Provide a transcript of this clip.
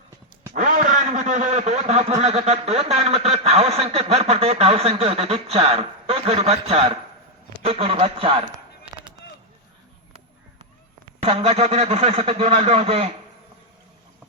गोड रन दोन धाव पूर्ण करतात. दोन धावांनी मात्र धाव संख्येत भर पडते. धाव संख्या होते ती 4. एक गडी बाद 4, एक गडी बाद 4. संघाच्या वतीने दुसरे शतक घेऊन आलो म्हणजे.